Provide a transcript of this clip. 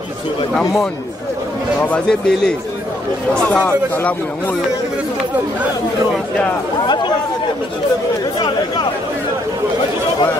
Na monde. Donc baza ebele. Star Kalamu yango oyo.